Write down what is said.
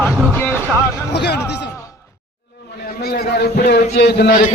MLA గారు ఇప్పుడే వచ్చేస్తున్నారు.